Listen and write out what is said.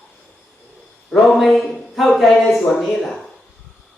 เราไม่เข้าใจในส่วนนี้ล่ะ